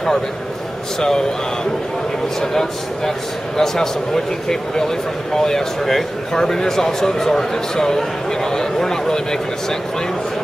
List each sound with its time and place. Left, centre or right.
0.9 s a man's voice: centre